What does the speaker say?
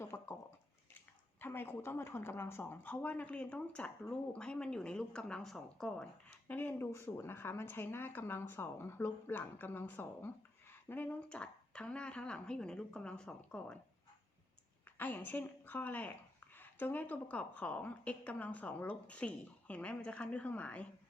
ตัวประกอบ ทำไมครูต้องมาทวนกำลังสอง เพราะว่านักเรียนต้องจัดรูปให้มันอยู่ในรูปกำลังสองก่อน นักเรียนดูสูตรนะคะ มันใช้หน้ากำลังสองลบหลังกำลังสอง นักเรียนต้องจัดทั้งหน้าทั้งหลังให้อยู่ในรูปกำลังสองก่อน อ่ะอย่างเช่น ข้อแรก จงแยกตัวประกอบของ x กำลังสองลบ4เห็นไหมมันจะคั่นด้วยเครื่องหมาย